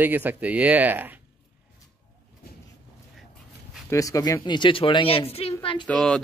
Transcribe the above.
देख ही सकते ये। तो इसको भी हम नीचे छोड़ेंगे। तो।